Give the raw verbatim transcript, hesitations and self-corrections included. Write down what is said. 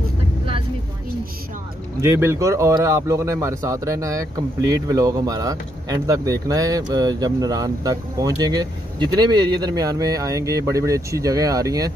तक लाजमी पहुंचेंगे। जी बिल्कुल, और आप लोगों ने हमारे साथ रहना है, कंप्लीट व्लॉग हमारा एंड तक देखना है। जब नारान तक पहुंचेंगे, जितने भी एरिया दरमियान में आएंगे, बड़ी बड़ी अच्छी जगह आ रही हैं।